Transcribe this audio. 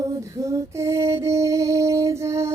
ধুকে দে যা।